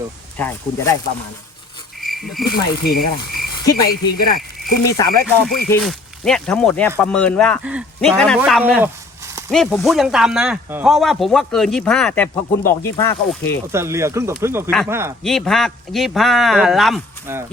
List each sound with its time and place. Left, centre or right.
0.3 s speech: centre
2.0 s insect: centre
2.5 s speech: left
4.2 s speech: left
4.8 s speech: centre
13.7 s speech: centre